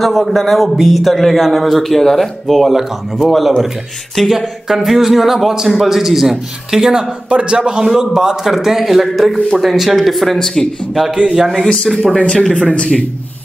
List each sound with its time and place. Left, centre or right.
0.0 s a man's voice: centre
7.8 s a man's voice: centre
11.2 s a man's voice: centre
11.9 s speech: centre
12.2 s speech: centre